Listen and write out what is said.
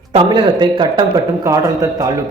தமிழகத்தை கட்டம் கட்டும் காற்றழுத்த தாழ்வு.